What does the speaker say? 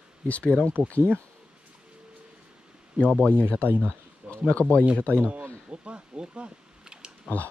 Esperar um pouquinho. E ó, a boinha já tá indo, ó. Como é que a boinha já tá indo? Opa, opa. Olha lá.